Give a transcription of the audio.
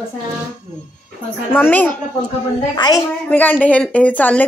Mummy, आई, मी काय म्हणते, हे हे चालले.